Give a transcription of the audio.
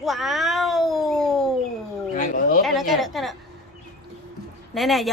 Wow. Cái nữa, cái nữa, cái nữa. Nè nè.